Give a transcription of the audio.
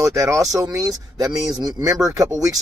What that also means? That means, remember a couple weeks